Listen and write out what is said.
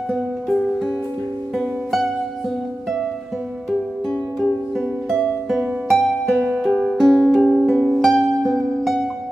(no speech)